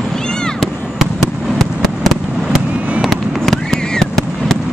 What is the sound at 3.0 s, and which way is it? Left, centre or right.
Fireworks, centre.